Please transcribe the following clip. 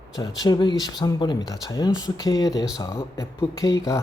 자, 723번입니다. 자연수 k에 대해서 fk가